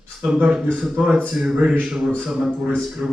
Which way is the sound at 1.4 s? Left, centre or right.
Right.